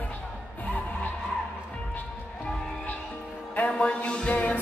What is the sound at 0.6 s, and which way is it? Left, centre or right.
Music, left.